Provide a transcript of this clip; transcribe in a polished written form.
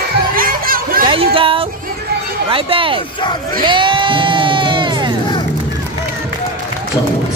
There you go. Right back. Yeah.